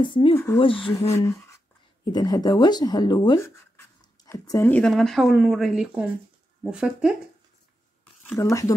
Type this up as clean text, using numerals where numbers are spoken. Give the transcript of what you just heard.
كنسميوه وجه. إذا هذا وجه الأول، الثاني. إذا غنحاول نوريه لكم مفكك. إذا لاحظوا.